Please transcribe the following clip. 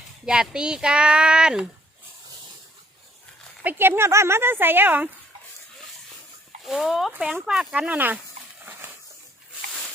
อย่าตีกัน ไปเก็บยอดอ้อยมาแต่ใส่ยายอ๋อง โอ้แปลงฝากกันน่ะนะ